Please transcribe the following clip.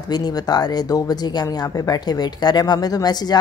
भी नहीं बता रहे। 2 बजे के हम यहाँ पे बैठे वेट कर रहे हैं। अब हमें तो मैसेज आ।